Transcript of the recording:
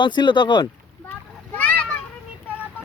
ছিল তখন?